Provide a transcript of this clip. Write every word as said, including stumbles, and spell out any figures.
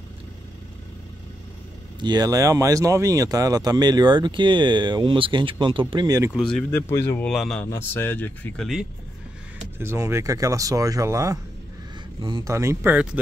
E ela é a mais novinha, tá? Ela tá melhor do que umas que a gente plantou primeiro. Inclusive depois eu vou lá na, na sede que fica ali. Vocês vão ver que aquela soja lá não tá nem perto.